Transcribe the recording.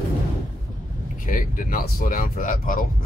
Okay, did not slow down for that puddle.